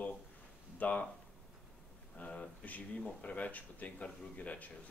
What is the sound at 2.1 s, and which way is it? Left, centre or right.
Speech, left.